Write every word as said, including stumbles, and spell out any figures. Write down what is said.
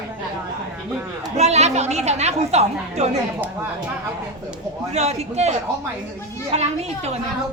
รอลาสองนี้แถวหน้าคูณสองโจหนึ่ง บอกว่าถ้าเอาเตียงเสริมหกร้อย รอทิกเกอร์ เปิดห้องใหม่เหอะไอ้เหี้ย พลังนี่โจหนึ่ง